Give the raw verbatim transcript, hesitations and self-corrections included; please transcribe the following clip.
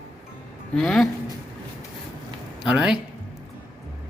หืม เอาเลย